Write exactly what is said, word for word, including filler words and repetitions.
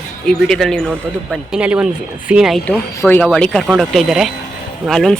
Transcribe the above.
ಈ ವಿಡಿಯೋದಲ್ಲಿ ನೀವು ನೋಡ್ಬೋದು. ಬನ್ನಿ, ಫೈನಲಿ ಒಂದು ಸೀನ್ ಆಯಿತು. ಸೊ ಈಗ ಒಳಗೆ ಕರ್ಕೊಂಡು ಹೋಗ್ತಾ ಇದ್ದಾರೆ. ಅಲ್ಲೊಂದು.